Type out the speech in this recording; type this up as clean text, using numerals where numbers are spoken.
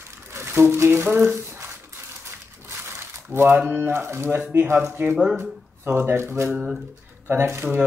Two cables, one USB hub cable, so that will connect to your